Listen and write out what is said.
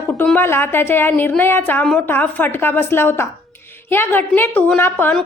कुटुंबाला त्याच्या या निर्णयाचा मोठा फटका बसला होता. या घटनेतून आपण